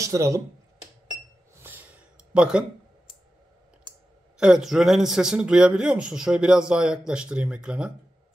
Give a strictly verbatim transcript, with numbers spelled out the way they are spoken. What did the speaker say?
Yaklaştıralım. Bakın. Evet, rölenin sesini duyabiliyor musunuz? Şöyle biraz daha yaklaştırayım ekrana.